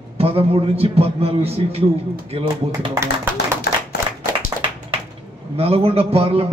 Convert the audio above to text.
13 నుంచి 14 సీట్లు గెలవబోతున్నాము. నల్గొండ పార్లమెంట్.